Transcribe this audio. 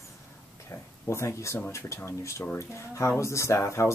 Okay. Well, thank you so much for telling your story. How was the staff? How was